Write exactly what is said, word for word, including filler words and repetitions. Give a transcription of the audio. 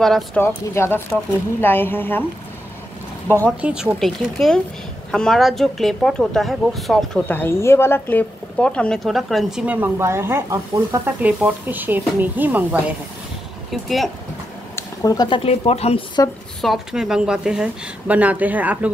वाला स्टॉक, ये ज़्यादा स्टॉक नहीं लाए हैं हम, बहुत ही छोटे, क्योंकि हमारा जो क्ले पॉट होता है वो सॉफ्ट होता है। ये वाला क्ले पॉट हमने थोड़ा क्रंची में मंगवाया है और कोलकाता क्ले पॉट के शेप में ही मंगवाए हैं, क्योंकि कोलकाता क्ले पॉट हम सब सॉफ्ट में मंगवाते हैं, बनाते हैं। आप लोग।